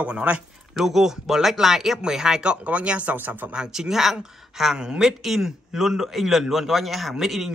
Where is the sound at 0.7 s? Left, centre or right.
Centre; by 3.5 s right.